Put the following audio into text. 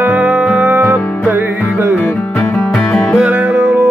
Baby. But.